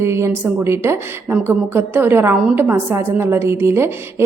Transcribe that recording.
ഇൻഗ്രീഡിയൻസും കൂടിയിട്ട് നമുക്ക് മുഖത്ത് ഒരു റൗണ്ട് മസാജ് എന്നുള്ള രീതിയിൽ.